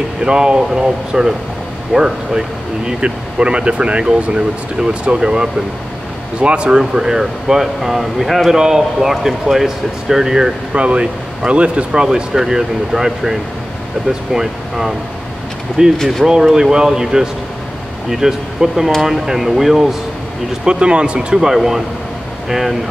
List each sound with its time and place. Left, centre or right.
0.2 s speech: centre
10.7 s speech: right
16.0 s speech: centre
16.3 s speech: centre
20.6 s speech: centre